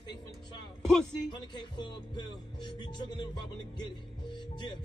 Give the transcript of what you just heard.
Pussy. 100K for a pill. Be jugging and robbing to get it. Yeah.